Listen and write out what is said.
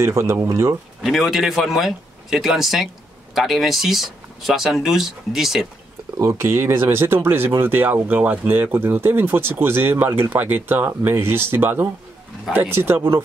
Telefòn nan pou moun yo. Nimewo telefòn mwen, se 35 86 72 17. Ok, mezanmi, se te yon plezi pou nou te a Ougan Wadner, kote nou te vin fon ti koze, malgre l pa gen tan, men jis li ba nou kèk ti tan pou nou.